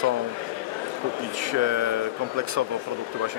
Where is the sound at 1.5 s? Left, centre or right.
Right.